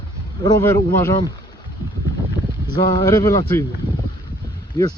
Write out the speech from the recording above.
Rower uważam za rewelacyjny. Jest.